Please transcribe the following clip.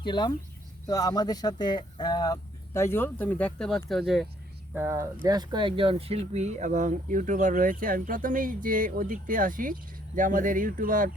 ছিলাম। তো আমাদের সাথে তাইজুল, তুমি দেখতে পাচ্ছ যে বেশ কয়েকজন শিল্পী এবং ইউটিউবার রয়েছে। আমি প্রথমেই যে ওদিক থেকে আসি, যে আমাদের ইউটিউবার।